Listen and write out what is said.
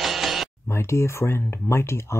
My dear friend, Mighty.